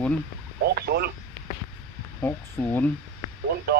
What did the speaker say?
60 60 60 02